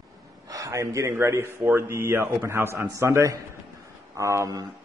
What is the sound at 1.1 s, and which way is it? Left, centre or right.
A man's voice, right.